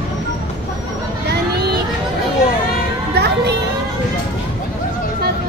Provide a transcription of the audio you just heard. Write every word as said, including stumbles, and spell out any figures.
Danny! Danny!